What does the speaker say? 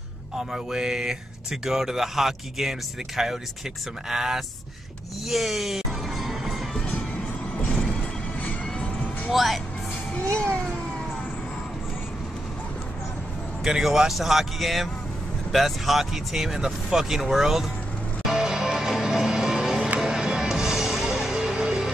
On my way to go to the hockey game to see the Coyotes kick some ass. Yay! What? Yeah. Gonna go watch the hockey game. The best hockey team in the fucking world.